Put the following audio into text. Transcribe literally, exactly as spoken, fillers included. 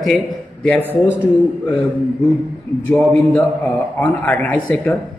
थे, they are forced to do job in the unorganized sector.